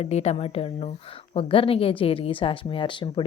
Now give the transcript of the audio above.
ಟಮಾಟೆ ಹಣ್ಣು, ಒಗ್ಗರಣೆಗೆ ಜೀರಿಗೆ, ಸಾಸ್ವೆ, ಅರ್ಶಿನ ಪುಡಿ.